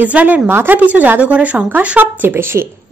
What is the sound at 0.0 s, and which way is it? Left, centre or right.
Speech, centre.